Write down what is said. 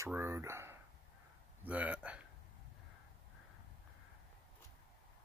Road that.